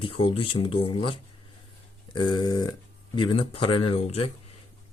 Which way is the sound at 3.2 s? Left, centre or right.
Centre.